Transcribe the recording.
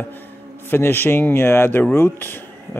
finishing at the root.